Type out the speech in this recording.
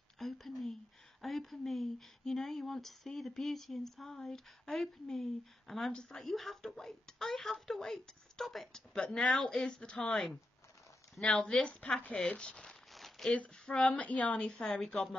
Open me, open me, you know you want to see the beauty inside, open me. And I'm just like, you have to wait, I have to wait, stop it. But now is the time. Now this package is from Yarny Fairy Godmother.